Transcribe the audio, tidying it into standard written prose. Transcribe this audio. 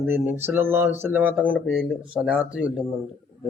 നബി സല്ലല്ലാഹു അലൈഹി വസല്ലമ തങ്ങളുടെ പേരിൽ സ്വലാത്ത് ചൊല്ലുന്നുണ്ട്.